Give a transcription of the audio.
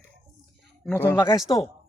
নতুন লাগাইছ তো।